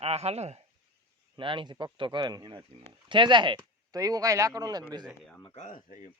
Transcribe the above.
આ હાલો નાનીથી પકતો કરે ને. એનાથી નો. થઈ જાય તો એવું કાંઈ લાકડું નથી બીજું. આમાં કા છે?